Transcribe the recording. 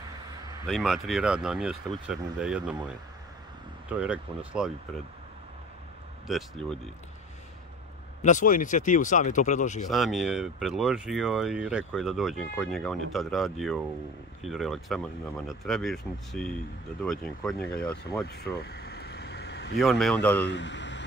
Da ima tri radna mjesta u Crni, da je jedno moje. To je rekao na slavi pred 10 ljudi. Na svoju inicijativu sam je to predložio? Sam je predložio i rekao je da dođem kod njega. On je tad radio u hidroelektranama na Trebišnjici, da dođem kod njega, ja sam otišao. I on me onda